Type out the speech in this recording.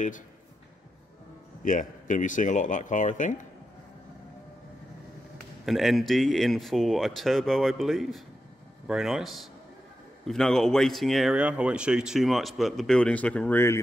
Yeah, going to be seeing a lot of that car, I think. An ND in for a turbo, I believe. Very nice. We've now got a waiting area. I won't show you too much, but the building's looking really